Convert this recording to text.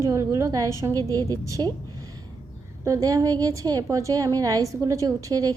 ঝোলগুলো গায়ের সঙ্গে দিয়ে দিচ্ছি। তো দেওয়া হয়ে গেছে। এ পর্যায়ে আমি রাইসগুলো যে উঠিয়ে